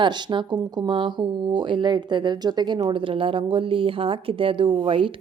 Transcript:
ಅರ್ಶಿನ, ಕುಂಕುಮ, ಹೂವು ಎಲ್ಲ ಇಡ್ತಾ ಇದ್ದಾರೆ. ಜೊತೆಗೆ ನೋಡಿದ್ರಲ್ಲ, ರಂಗೋಲಿ ಹಾಕಿದೆ, ಅದು ವೈಟ್.